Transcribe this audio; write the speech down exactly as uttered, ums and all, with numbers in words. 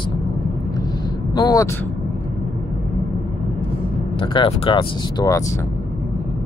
Ну вот, такая вкратце ситуация.